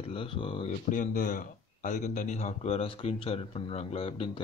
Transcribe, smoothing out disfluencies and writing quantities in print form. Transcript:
தெரியல. ஸோ எப்படி வந்து அதுக்குன்னு தனி சாஃப்ட்வேராக ஸ்க்ரீன் ஷேர் பண்ணுறாங்களா எப்படின்னு.